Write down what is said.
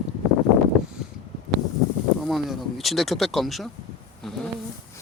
Aman yarabbim. İçinde köpek kalmış ha.